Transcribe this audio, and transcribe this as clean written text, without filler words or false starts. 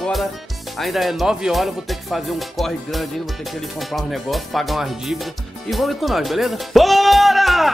Agora ainda é 9 horas, vou ter que fazer um corre grande ainda, vou ter que ali comprar uns negócios, pagar umas dívidas. E vamos ir com nós, beleza? Bora!